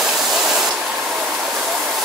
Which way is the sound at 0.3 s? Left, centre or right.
Centre.